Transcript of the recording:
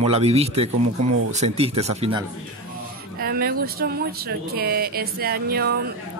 La viviste? ¿Cómo sentiste esa final? Me gustó mucho que este año.